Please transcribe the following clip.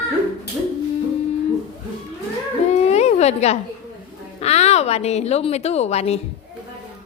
เฮ้ย เพิ่นกะ อ้าว บัดนี้ ลุมแม่ตู้บัดนี้